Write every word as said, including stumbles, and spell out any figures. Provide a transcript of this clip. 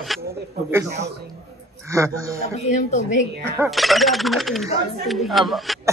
Tapos inom tubig. Grabe na tubig. Tubig. Um,